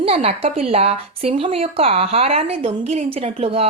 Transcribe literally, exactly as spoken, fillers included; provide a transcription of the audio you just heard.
నక్కపిల్ల సింహం యొక్క ఆహారాన్ని దొంగిలించినట్లుగా.